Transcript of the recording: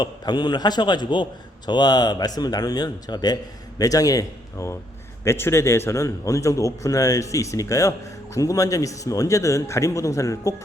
방문을 하셔가지고 저와 말씀을 나누면 제가 매장의 매출에 대해서는 어느 정도 오픈할 수 있으니까요. 궁금한 점 있으시면 언제든 다림부동산을 꼭.